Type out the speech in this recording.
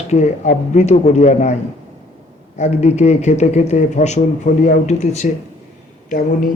আবৃত করিয়া নাই। একদিকে খেতে খেতে ফসল ফলিয়া উঠিতেছে, তেমনি।